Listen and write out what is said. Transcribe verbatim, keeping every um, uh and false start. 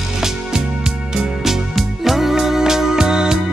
La la la la.